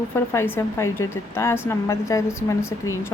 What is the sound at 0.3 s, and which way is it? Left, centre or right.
A woman's voice, centre.